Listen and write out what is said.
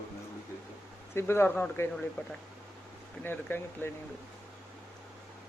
Zip തുറന്നു കൊടുക്കുക, അതിനുള്ളിൽ പോട്ടെ, പിന്നെ എടുക്കാൻ കിട്ടില്ല ഇനി.